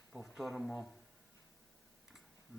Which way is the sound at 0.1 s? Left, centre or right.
Centre.